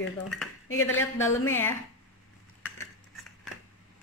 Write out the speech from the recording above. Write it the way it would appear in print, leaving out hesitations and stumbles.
Gitu. Ini kita lihat dalamnya ya.